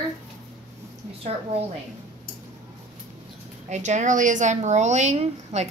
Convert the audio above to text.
You start rolling. I generally, as I'm rolling, like